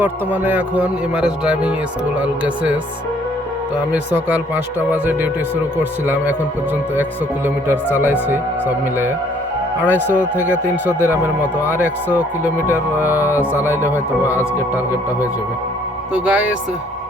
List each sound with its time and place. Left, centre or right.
0.0 s a man's voice: centre
3.9 s speech: centre
7.4 s speech: centre
9.9 s speech: centre
10.8 s a man's voice: centre
16.1 s a man's voice: centre